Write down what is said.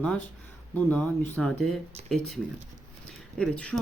Buna müsaade etmiyor. Evet, şu